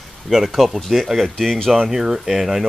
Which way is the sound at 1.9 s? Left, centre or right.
Centre.